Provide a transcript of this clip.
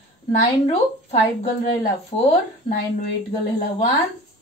9 ରୁ 5 ଗଲେ ରହିଲା 4, 9 ରୁ 8 ଗଲେ ହେଲା 1।